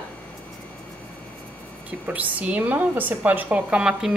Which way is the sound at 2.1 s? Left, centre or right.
Centre.